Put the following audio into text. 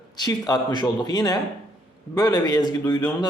Çift atmış olduk. Yine böyle bir ezgi duyduğumda